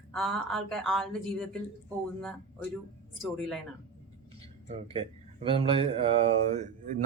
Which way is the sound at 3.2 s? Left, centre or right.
Centre.